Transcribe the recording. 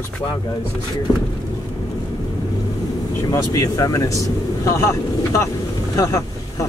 Plow guys this year. She must be a feminist. Ha ha ha ha ha.